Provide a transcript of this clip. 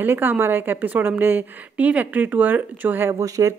पहले का हमारा एक एपिसोड हमने tea factory tour जो है वो शेयर।